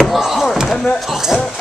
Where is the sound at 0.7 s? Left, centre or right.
Centre.